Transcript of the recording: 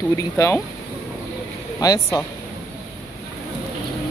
Então, olha só.